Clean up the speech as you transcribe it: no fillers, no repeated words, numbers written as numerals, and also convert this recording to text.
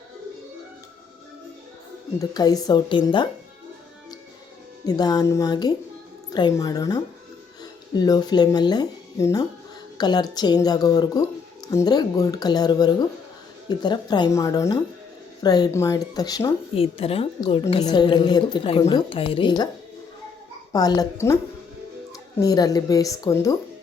ಒಂದು ಕೈ ಸೌಟಿಂದ ನಿಧಾನವಾಗಿ ಫ್ರೈ ಮಾಡೋಣ. ಲೋ ಫ್ಲೇಮಲ್ಲೇ ಇವನ್ನ ಕಲರ್ ಚೇಂಜ್ ಆಗೋವರೆಗೂ, ಅಂದರೆ ಗೋಲ್ಡ್ ಕಲರ್ವರೆಗೂ ಈ ಥರ ಫ್ರೈ ಮಾಡೋಣ. ಫ್ರೈ ಮಾಡಿದ ತಕ್ಷಣ ಈ ಥರ ಗೋಲ್ಡ್ ಕಲರ್ ಸೈಡಲ್ಲಿ ಎತ್ತಿಟ್ಕೊಂಡು ಈಗ ಪಾಲಕ್ನ ನೀರಲ್ಲಿ ಬೇಯಿಸ್ಕೊಂಡು.